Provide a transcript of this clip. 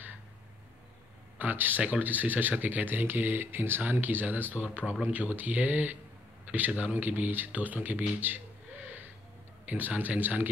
आज psychologist research करके कहते हैं कि इंसान की ज़्यादातर प्रॉब्लम जो होती है रिश्तेदारों के बीच, दोस्तों के बीच, इंसान से इंसान के।